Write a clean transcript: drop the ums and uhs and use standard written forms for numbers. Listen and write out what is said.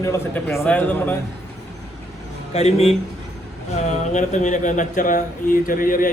സെറ്റപ്പാണ്. അതായത് നമ്മുടെ കരിമീൻ, അങ്ങനത്തെ മീനൊക്കെ, നച്ചറ, ഈ ചെറിയ ചെറിയ.